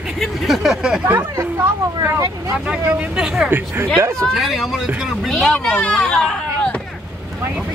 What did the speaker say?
If I would have saw what we were heading I'm not getting in there. That's Jenny, it's gonna be lava on the way out.